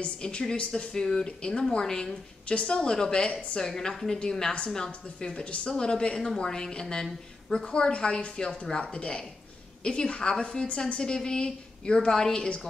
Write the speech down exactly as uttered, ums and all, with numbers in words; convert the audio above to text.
Introduce the food in the morning, just a little bit. So you're not gonna do mass amounts of the food, but just a little bit in the morning, and then record how you feel throughout the day. If you have a food sensitivity, your body is going